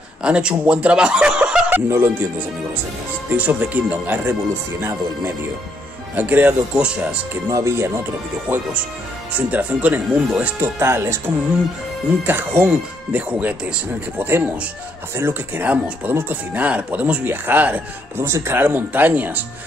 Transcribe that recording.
Han hecho un buen trabajo. No lo entiendes, amigo Reseñas. Tears of the Kingdom ha revolucionado el medio. Ha creado cosas que no había en otros videojuegos. Su interacción con el mundo es total, es como un cajón de juguetes en el que podemos hacer lo que queramos, podemos cocinar, podemos viajar, podemos escalar montañas.